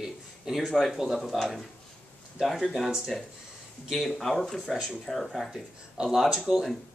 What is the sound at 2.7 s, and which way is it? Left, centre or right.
Speech, centre.